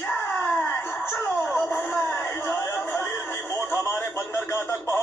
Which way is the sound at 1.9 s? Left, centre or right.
Left.